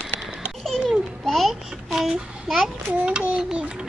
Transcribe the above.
Bed and not.